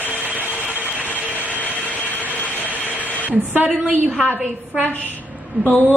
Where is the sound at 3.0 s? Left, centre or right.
Right.